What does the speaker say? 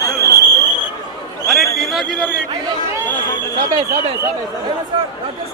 अरे टीना किधर गई? टीना सब है, सब है, सब है, सब है।